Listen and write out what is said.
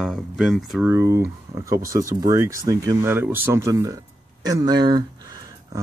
I've been through a couple sets of brakes thinking that it was something in there.